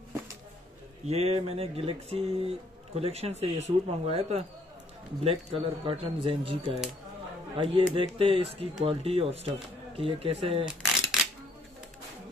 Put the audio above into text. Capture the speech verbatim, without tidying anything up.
ये मैंने Galaxy collection से ये सूट मंगवाया था, black colour cotton जेनजी का है। आइए देखते हैं इसकी क्वालिटी और स्टफ कि ये कैसे है।